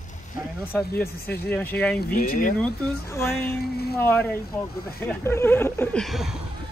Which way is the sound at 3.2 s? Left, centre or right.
Centre.